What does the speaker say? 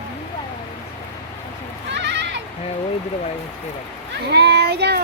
হ্যাঁ, ওই দুটো বাড়ি। হ্যাঁ, ওই যে।